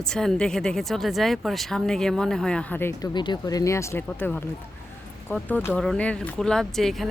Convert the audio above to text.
বুঝছেন, দেখে দেখে চলে যায়, পরে সামনে গিয়ে মনে হয় আহারে একটু ভিডিও করে নিয়ে আসলে কত ভালো হতো। কত ধরনের গোলাপ যে এখানে।